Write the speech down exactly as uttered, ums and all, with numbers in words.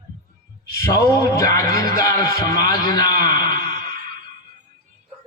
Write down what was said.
સૌ જાગીરદાર સમાજના.